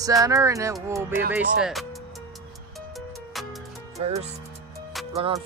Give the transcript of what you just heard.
Center, and it will be a base hit. First runner on.